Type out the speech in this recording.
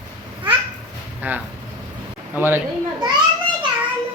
હા, અમારા.